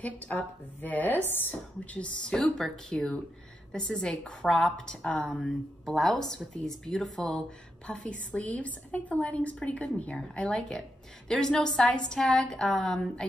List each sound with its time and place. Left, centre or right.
0.0 s a woman's voice: left
1.5 s speech: left
2.3 s a woman's voice: centre; by 10.1 s left
10.1 s a woman's voice: centre